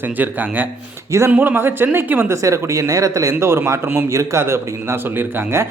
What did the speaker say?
செஞ்சுருக்காங்க. இதன் மூலமாக சென்னைக்கு வந்து சேரக்கூடிய நேரத்தில் எந்த ஒரு மாற்றமும் இருக்காது அப்படின்னு தான் சொல்லியிருக்காங்க.